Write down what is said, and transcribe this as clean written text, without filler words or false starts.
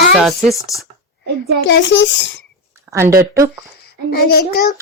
Exorcists Exorcists undertook undertook.